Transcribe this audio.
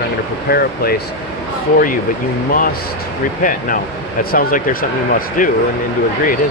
I'm going to prepare a place for you, but you must repent. Now, that sounds like there's something you must do, and to agree it is.